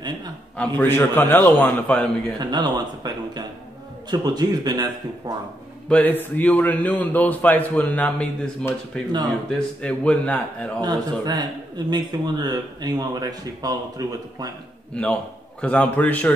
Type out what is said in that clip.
I'm pretty sure Canelo wanted to fight him again. Canelo wants to fight him again. Triple G's been asking for him. But it's you would have known those fights would have not made this much a pay-per-view. No. This it would not at all. Not just that. It makes you wonder if anyone would actually follow through with the plan. No, because I'm pretty sure.